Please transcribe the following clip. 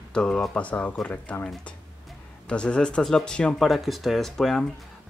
Todo ha pasado correctamente. Entonces esta es la opción para que ustedes puedan